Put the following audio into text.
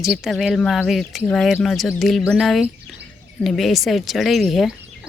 જીતા વેલમાં આવી રીતથી વાયરનો જો દિલ બનાવી અને બે સાઈડ ચડાવી છે.